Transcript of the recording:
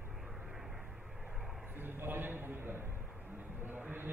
C'est le troisième problème.